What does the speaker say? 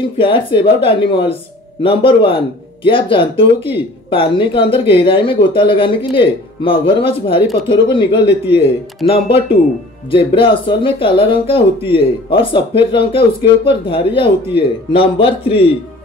Facts about animals. Number 1, क्या आप जानते हो कि पानी के अंदर गहराई में गोता लगाने के लिए मगरमच्छ भारी पत्थरों को निगल लेती है। नंबर 2, जेब्रा असल में काला रंग का होती है और सफेद रंग का उसके ऊपर धारियां होती है। नंबर 3,